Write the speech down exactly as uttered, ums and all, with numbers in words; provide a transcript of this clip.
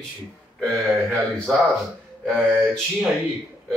É, realizada, é, tinha aí